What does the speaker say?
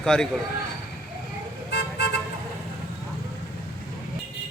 ಅಧಿಕಾರಿಗಳು.